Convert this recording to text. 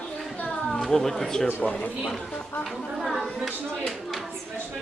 Велика черепаха.